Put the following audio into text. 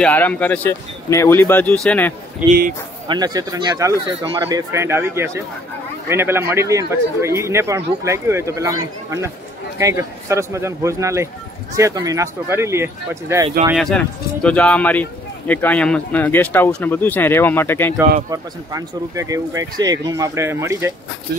આરામ કરે છે ને ઓલી બાજુ છે ને એ અન્ન ક્ષેત્ર અહીંયા ચાલુ છે. તો અમારા બે ફ્રેન્ડ આવી ગયા છે, એને પહેલાં મળી લઈએ ને પછી જો એને પણ ભૂખ લાગી હોય તો પહેલાં અમે અન્ન કંઈક સરસ મજાનું ભોજનાલય છે તો અમે નાસ્તો કરી લઈએ પછી જાય. જો અહીંયા છે ને તો જો આ અમારી એક અહીંયા ગેસ્ટ હાઉસ ને બધું છે રહેવા માટે, કંઈક પર પર્સન 500 રૂપિયા કે એવું કંઈક છે, એક રૂમ આપણે મળી જાય. તો.